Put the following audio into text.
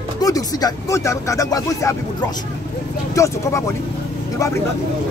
Go to Siga, go to Katangua, go see how people rush just to cover money. Yoruba bring nothing.